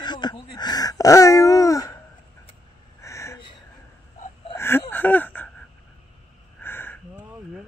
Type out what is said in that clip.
아유.